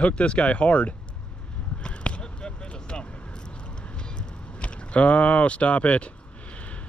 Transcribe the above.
Hooked this guy hard. Hooked up into something. Oh, stop it.